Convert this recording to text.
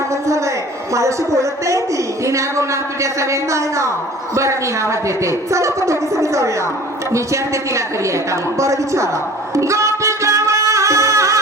भांडण झालंय, माझ्याशी बोलत नाही ती. ती नाही बोलणार तुझ्या सवेत? नाही ना. बरं, मी आवाज देते. चला, आपण दोघी जणी जाऊया. विचारते तिला, घरी आहे का मग. बरं, विचारा. गोपिका.